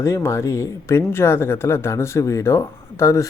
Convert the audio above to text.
அதே மாதிரி பெண் ஜாதகத்தில் தனுசு வீடோ தனுசு.